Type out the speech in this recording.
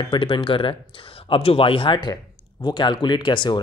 पे डिपेंड कर रहा है। अब जो वाई हैट है वो कैलकुलेट कैसे हो रहा है?